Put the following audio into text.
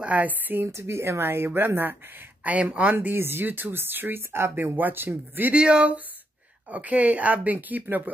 I seem to be MIA, but I'm not. I am on these YouTube streets. I've been watching videos. Okay, I've been keeping up with